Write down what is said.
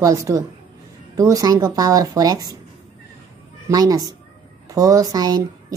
Equals to 2 साइनको power 4x minus 4 sine।